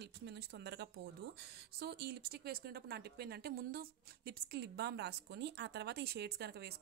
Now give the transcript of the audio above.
Lips మీద నుంచి తొందరగా పోదు. సో ఈ లిప్స్టిక్ వేసుకునేటప్పుడు నా టిప్ ఏంటంటే ముందు లిప్స్కి లిప్ బామ్ రాసుకొని ఆ తర్వాత ఈ షేడ్స్ కనుక వేసుకుంటే.